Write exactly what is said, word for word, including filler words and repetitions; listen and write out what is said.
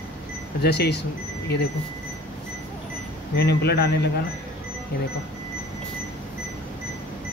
जैसे इस ये देखो वेन में ब्लड आने लगा ना, ये देखो।